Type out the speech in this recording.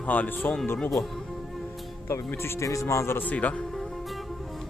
Hali, son durumu bu. Tabii müthiş deniz manzarasıyla.